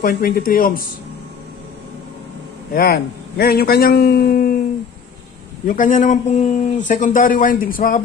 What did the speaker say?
0.23 ohms. Ayan. Ngayon, yung kanya naman pong secondary windings, mga